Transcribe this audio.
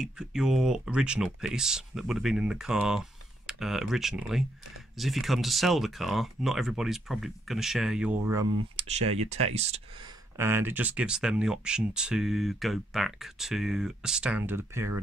Your original piece that would have been in the car originally is if you come to sell the car, not everybody's probably going to share your taste, and it just gives them the option to go back to a standard appearance.